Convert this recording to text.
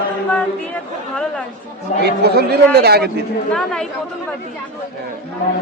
প্রথমবার দিয়ে খুব ভালো লাগছে। এই প্রথম দিল না এর আগের দিন? না না, এই প্রথমবার দিয়েছি।